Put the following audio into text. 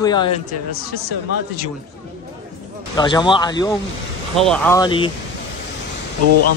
وياي انت، بس شو تسوي ما تجون. يا جماعة اليوم هواء عالي.